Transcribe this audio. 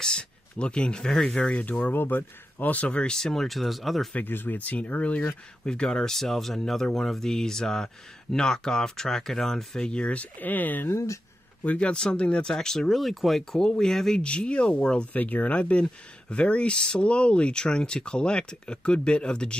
looking very, very adorable, but also very similar to those other figures we had seen earlier. We've got ourselves another one of these knockoff Trachodon figures, and we've got something that's actually really quite cool. We have a Geo World figure, and I've been very slowly trying to collect a good bit of the